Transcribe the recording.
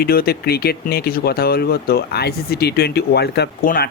ভিডিওতে ক্রিকেট নিয়ে কিছু কথা বলবো। তো ICC T20 world cup কোন